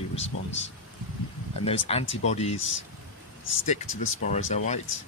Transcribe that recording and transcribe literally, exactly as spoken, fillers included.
Response. And those antibodies stick to the sporozoite.